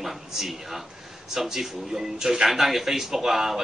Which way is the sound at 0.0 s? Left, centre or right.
Centre.